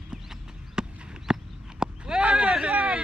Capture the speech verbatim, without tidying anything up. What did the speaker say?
Ouais.